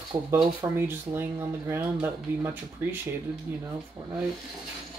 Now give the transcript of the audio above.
Bow for me just laying on the ground, that would be much appreciated, you know, Fortnite.